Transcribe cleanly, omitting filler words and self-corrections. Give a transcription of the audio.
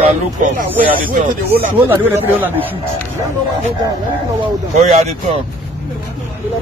Look up. Oya, dey talk. Hold on, the way they hold on, dey shoot. Oh yeah, dey talk.